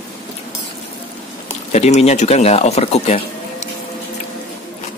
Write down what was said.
Jadi mie-nya juga nggak overcook ya.